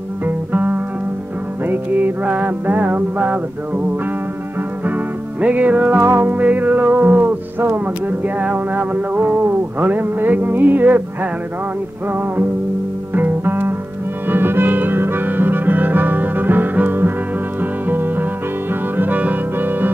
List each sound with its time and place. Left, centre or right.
0.2 s music: right
4.8 s music: right
5.9 s music: right
6.3 s music: right
7.0 s a sound: right
8.4 s music: right
8.7 s a sound: right
12.1 s a sound: right
13.1 s music: right